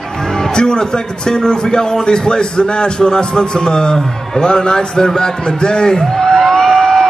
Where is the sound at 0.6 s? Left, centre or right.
Left.